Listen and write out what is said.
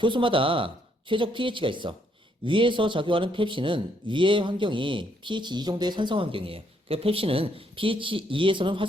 효소마다 최적 pH가 있어. 위에서 작용하는 펩신은 위의 환경이 pH 2 정도의 산성 환경이에요. 그러니까 펩신은 pH 2에서는